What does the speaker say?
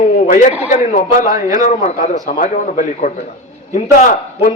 ವೈಯಕ್ತಿಕ ನೀನು ಒಬ್ಬ ಏನಾದ್ರು ಮಾಡ್ಕೊ, ಆದ್ರೆ ಸಮಾಜವನ್ನು ಬಲಿ ಕೊಡ್ಬೇಡ. ಇಂಥ ಒಂದು.